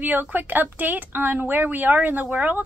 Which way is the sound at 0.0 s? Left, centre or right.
Right.